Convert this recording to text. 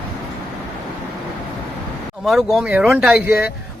અમારું ગામ હેરાન થાય છે.